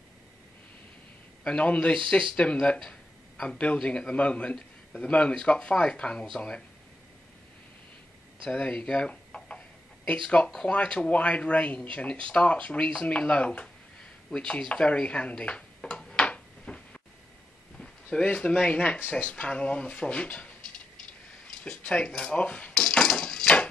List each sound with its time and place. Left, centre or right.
1.6 s a man's voice: centre
8.5 s speech: centre
14.3 s a sound: centre
17.7 s speech: centre
18.9 s speech: left
21.9 s a sound: centre